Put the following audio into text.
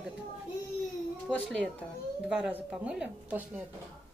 После этого два раза помыли, после этого.